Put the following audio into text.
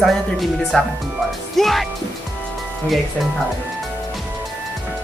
Sa kanya 30 minutes, sa akin 2 hours. What? Mag-extend tayo.